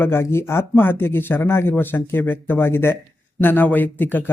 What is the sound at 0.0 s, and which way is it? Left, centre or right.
Speech, left.